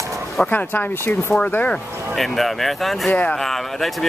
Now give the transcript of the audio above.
What kind of time you shooting for there? In the marathon? Yeah. I'd like to be